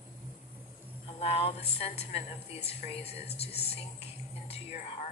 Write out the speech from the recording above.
Allow the sentiment of these phrases to sink into your heart.